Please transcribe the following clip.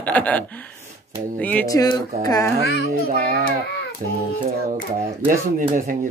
생일 축하합니다. 생일 축하. 예수님의 생일.